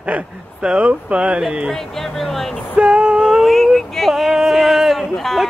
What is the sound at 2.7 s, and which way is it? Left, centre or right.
Female singing, centre.